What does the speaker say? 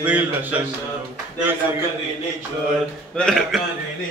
Nèg ap kangrene djòl, nèg ap kangrene.